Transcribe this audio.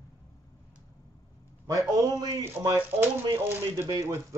My only debate with